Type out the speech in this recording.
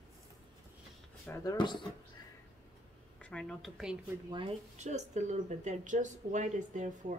Feathers. Try not to paint with white, just a little bit there. Just white is there for